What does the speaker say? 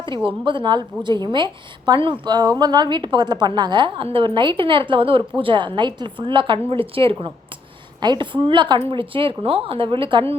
9 நாள் பூஜையுமே 9 நாள் வீட்டு பக்கத்தில் பண்ணாங்க. அந்த நைட்டு நேரத்தில் வந்து ஒரு பூஜை, நைட்டில் ஃபுல்லாக கண் விழிச்சே இருக்கணும். நைட்டு ஃபுல்லாக கண் விழிச்சே இருக்கணும். அந்த கண்.